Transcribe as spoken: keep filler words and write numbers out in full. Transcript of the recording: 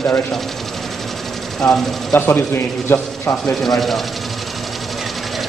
Directions. And that's what he's doing. He's just translating right now.